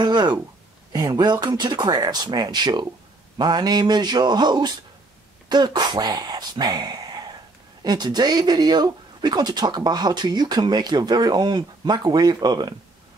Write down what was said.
Hello, and welcome to the Craftsman Show. My name is your host, the Craftsman. In today's video, we're going to talk about how you can make your very own microwave oven.